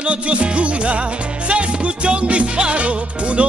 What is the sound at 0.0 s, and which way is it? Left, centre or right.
Music, right.